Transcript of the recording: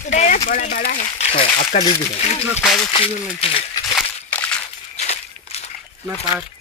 बड़ा बड़ा है। तो आपका दीदी है। मैं।